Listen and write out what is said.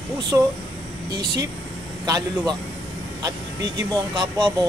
Puso, isip, kaluluwa. At ibigin mo ang kapwa mo.